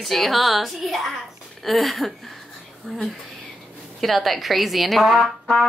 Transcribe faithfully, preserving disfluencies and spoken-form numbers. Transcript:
Huh? Yeah. Get out that crazy energy.